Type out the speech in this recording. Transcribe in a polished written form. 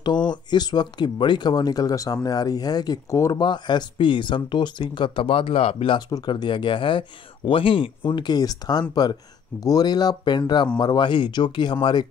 तो इस वक्त की बड़ी खबर निकलकर सामने आ रही है कि कोरबा एसपी संतोष सिंह का तबादला बिलासपुर कर दिया गया है। वहीं उनके स्थान पर गोरेला पेंड्रा मरवाही, जो कि हमारे